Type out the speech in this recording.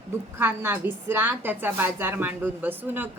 दुःखांना विसरा, त्याचा बाजार मांडून बसू नका.